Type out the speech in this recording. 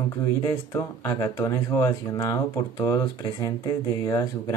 Concluir esto, Agatón es ovacionado por todos los presentes debido a su gran.